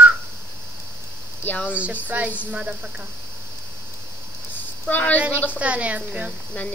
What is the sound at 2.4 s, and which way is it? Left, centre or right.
Speech, centre.